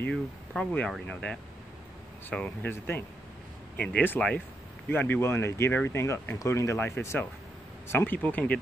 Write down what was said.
You probably already know that. So here's the thing. In this life, you got to be willing to give everything up, including the life itself. Some people can get